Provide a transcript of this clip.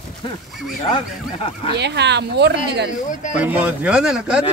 Mira. Vieja amor, dígale. Me emociona la cara.